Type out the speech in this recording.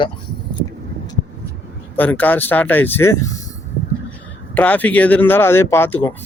பாருங்க, car start ஆயிடுச்சு. Traffic எது இருந்தாலும் அதே பார்த்துக்கும்.